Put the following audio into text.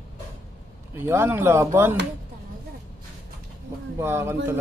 Ayan ang laban. Bakbakan talaga.